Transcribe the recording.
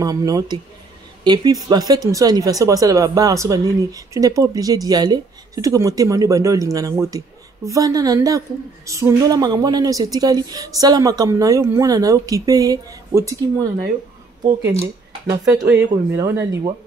Makambo na yo te. Et puis bafête mosusu, anniversaire, basala babar so banini, tu n'es pas obligé d'y aller, surtout que motema no ebanda olinga nango te. Vanda na ndako, sundola makambo wana nyonso etikali, sala makambo na yo, mwana na yo kipe ye. Otiki mwana na yo mpo okende na fête oyo eye komemela yo na liwa.